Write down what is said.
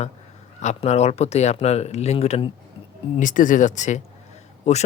আপনার অল্পতেই আপনার লিঙ্গটা নিস্তেজ হয়ে যাচ্ছে। ওই।